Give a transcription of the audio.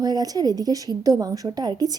হয়ে গেছে, আর এদিকে সিদ্ধ মাংসটা আর কি।